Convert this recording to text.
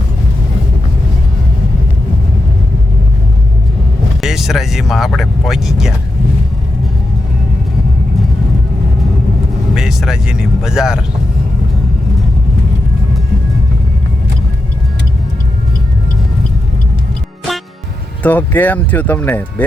બેચરાજીમાં આપણે પહોંચી ગયા. બેચરાજીની બજાર. તો કેમ થયું તમને?